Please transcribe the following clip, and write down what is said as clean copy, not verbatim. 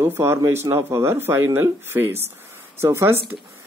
Formation of our final phase. So first